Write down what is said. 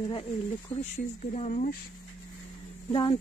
Lira 50 kuruş 100 grammış.